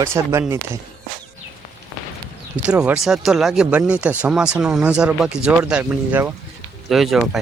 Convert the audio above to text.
વરસાદ બંધ નહીં થાય મિત્રો, વરસાદ તો લાગે બંધ નહીં થાય. ચોમાસાનો નજારો બાકી જોરદાર બની જાવ, જોઈજો ભાઈ.